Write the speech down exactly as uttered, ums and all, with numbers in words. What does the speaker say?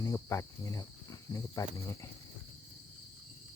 นี่ก็ปัดอย่างนี้นะครับ นี่ก็ปัดอย่างนี้